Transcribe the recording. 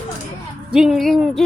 ยิงยิง